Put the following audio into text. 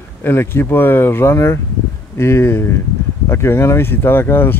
El equipo de Runner y a que vengan a visitar acá el